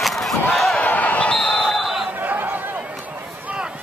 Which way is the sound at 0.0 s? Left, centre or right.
Centre.